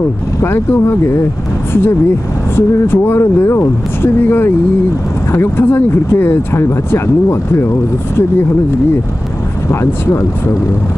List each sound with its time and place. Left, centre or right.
0.4 s speech: left